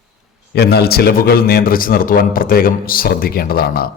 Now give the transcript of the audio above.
എന്നാൽ ചിലവുകൾ നിയന്ത്രിച്ചു നിർത്തുവാൻ പ്രത്യേകം ശ്രദ്ധിക്കേണ്ടതാണ്.